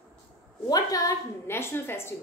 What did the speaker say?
What are national festivals?